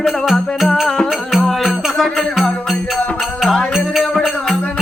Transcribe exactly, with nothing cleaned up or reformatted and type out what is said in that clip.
వాపెనా. ఎంత చక్కని వాడు అయ్యా మళ్ళా.